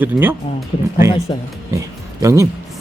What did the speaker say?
거든요. 어, 그래. 가만 있어요. 네. 형님.